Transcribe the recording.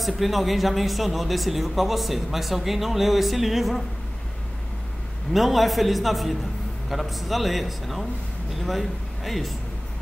Disciplina alguém já mencionou desse livro para vocês, mas se alguém não leu esse livro, não é feliz na vida. O cara precisa ler, senão ele vai... É isso.